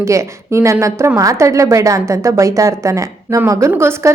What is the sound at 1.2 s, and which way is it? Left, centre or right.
A woman's voice, right.